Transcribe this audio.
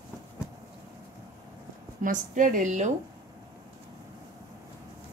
Mustard yellow.